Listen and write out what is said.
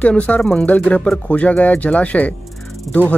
के अनुसार मंगल ग्रह पर खोजा गया जलाशय 2।